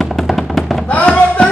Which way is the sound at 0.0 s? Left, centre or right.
Centre.